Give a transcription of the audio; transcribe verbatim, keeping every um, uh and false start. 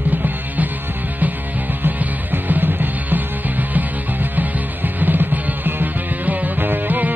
(no speech)